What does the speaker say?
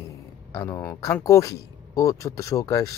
缶コーヒーをちょっと紹介し